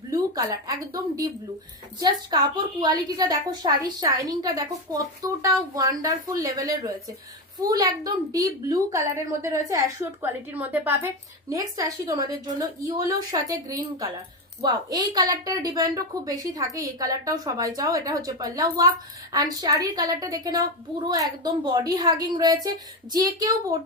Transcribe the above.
Blue colour, একদম deep blue. Just কাপড় কোয়ালিটিটা দেখো, শাড়ির শাইনিংটা দেখো কতটা ওয়ান্ডারফুল লেভেলের রয়েছে। ফুল একদম ডিপ ব্লু কালারের মধ্যে রয়েছে, অ্যাসিওর্ড কোয়ালিটির মধ্যে পাবে। নেক্সট আসি তোমাদের জন্য ইয়েলোর সাথে green colour. Wow, এই কালারটার ডিমান্ডও খুব বেশি থাকে, এই কালারটাও সবাই চাও। এটা হচ্ছে পাল্লা ওয়ার্ক অ্যান্ড শাড়ির কালারটা দেখে নাও, পুরো একদম বডি হাগিং রয়েছে, যে কেউ।